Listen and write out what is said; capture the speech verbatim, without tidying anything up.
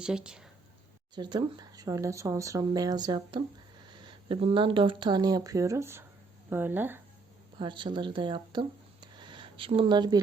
Bitirdim. Şöyle son sıramı beyaz yaptım. Ve bundan dört tane yapıyoruz. Böyle parçaları da yaptım. Şimdi bunları bir